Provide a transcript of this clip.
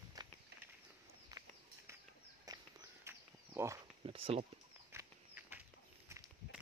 Wow, ងឹតស្លុប។